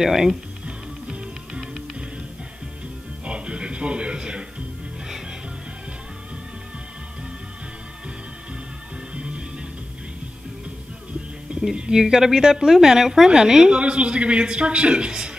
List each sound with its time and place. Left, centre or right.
0.0 s a woman's voice: centre
1.0 s music: centre
3.3 s a sound: right
9.1 s music: right
11.7 s a woman's voice: centre
13.7 s a woman's voice: right